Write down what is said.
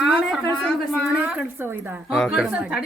ಶಿವನೇ ಕಳ್ಸೋ ಮಗ, ಶಿವನೇ ಕಳ್ಸೋ ಇದ. ಕಳ್ಸೋ.